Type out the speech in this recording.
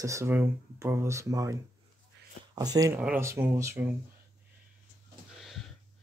This room, brother's mine. I think are the smallest room.